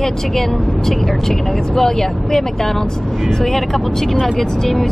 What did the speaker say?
We had chicken nuggets. Well, yeah, we had McDonald's. Yeah. So we had a couple chicken nuggets. Jamie was